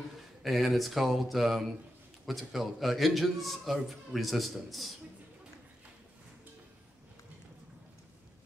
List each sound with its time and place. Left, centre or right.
0.4 s a man's voice: centre